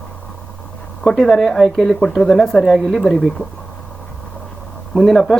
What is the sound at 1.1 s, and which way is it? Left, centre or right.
Speech, centre.